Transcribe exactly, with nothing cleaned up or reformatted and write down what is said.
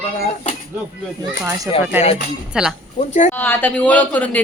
पहा अशा प्रकारे. चला, आता मी ओळख करून देते.